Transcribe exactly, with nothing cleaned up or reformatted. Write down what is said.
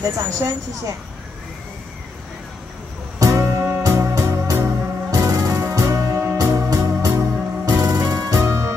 的掌声，谢谢。